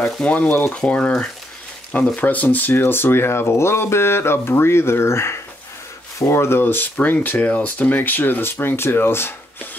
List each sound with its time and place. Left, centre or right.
0.2 s speech: left
2.1 s speech: left